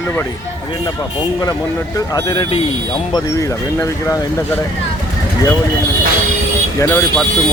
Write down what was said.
தள்ளுபடி. அது என்னப்பா, பொங்கலை முன்னிட்டு அதிரடி 50%. என்ன விற்கிறாங்க இந்த கடை? எவ்வளோ? ஜனவரி 10.